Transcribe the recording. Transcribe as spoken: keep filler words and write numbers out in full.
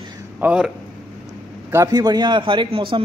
और काफ़ी बढ़िया हर एक मौसम।